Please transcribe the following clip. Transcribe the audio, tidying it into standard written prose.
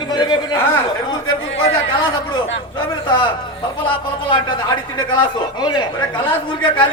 చెరుకులు చెరుకులు కోసి ఆ కలాస్ అప్పుడు స్వామి పలపల పలపల అంటది ఆడి తిండే కలాసు. అవులే. ఒరే కలాస్ ఊరికే.